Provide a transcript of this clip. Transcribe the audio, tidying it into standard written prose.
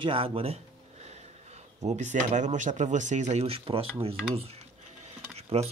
De água, né? Vou observar e vou mostrar pra vocês aí os próximos usos. Os próximos.